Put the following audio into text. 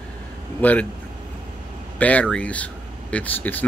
Leaded batteries, it's